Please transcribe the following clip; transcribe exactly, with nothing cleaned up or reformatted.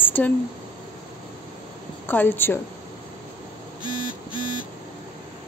Western culture.